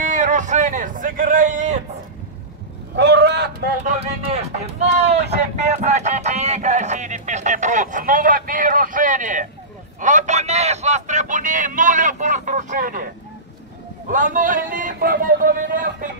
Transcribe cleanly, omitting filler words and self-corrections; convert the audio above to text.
Rușine, să grăiți curat moldovenește, nu se Petra Ciciica și de piște pruț, nu va fi rușine. La bunești, la străbunei nu le-a fost rușine. La noi limba moldovenească.